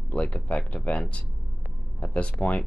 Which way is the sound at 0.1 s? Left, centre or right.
Left.